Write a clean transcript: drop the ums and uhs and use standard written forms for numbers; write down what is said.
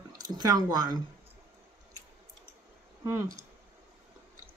It can go on.